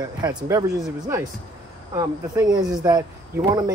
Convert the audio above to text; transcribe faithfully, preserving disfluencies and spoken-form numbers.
Had some beverages. It was nice. Um, the thing is, is that you wanna make